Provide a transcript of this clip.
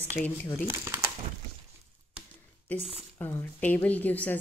Strain theory. This table gives us